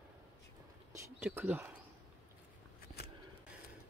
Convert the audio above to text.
진짜 크다.